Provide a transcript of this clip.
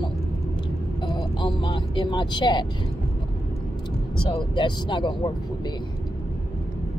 In my chat. So that's not going to work for me.